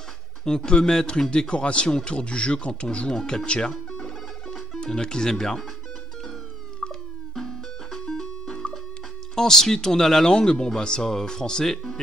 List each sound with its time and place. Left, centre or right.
0.5 s speech: centre
3.7 s music: centre
4.7 s speech: left
6.9 s music: centre
8.6 s music: left
9.3 s speech: centre